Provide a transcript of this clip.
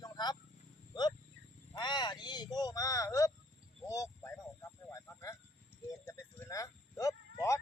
ลงครับ ปึ๊บ ห้าดีโก้มาปึ๊บหกไหวเปล่าครับไม่ไหวพักนะเจ็ดจะไปฝืนนะปึ๊บบอส